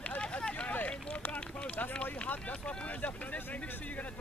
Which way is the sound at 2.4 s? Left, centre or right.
Left.